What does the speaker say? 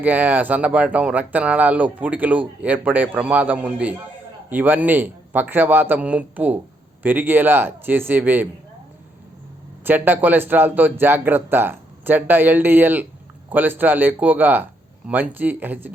సన్నబడటం, రక్తనాళాల్లో పూడికలు ఏర్పడే ప్రమాదం ఉంది. ఇవన్నీ పక్షవాతం ముప్పు పెరిగేలా చేసేవే. చెడ్డ కొలెస్ట్రాల్తో జాగ్రత్త. చెడ్డ LDL cholesterol ఎక్కువగా, మంచి